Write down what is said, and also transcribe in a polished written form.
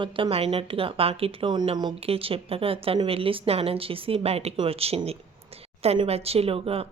మొత్తం అయినట్టుగా వాకిట్లో ఉన్న ముగ్గే చెప్పగా తను వెళ్ళి స్నానం చేసి బయటికి వచ్చింది. తను వచ్చేలోగా.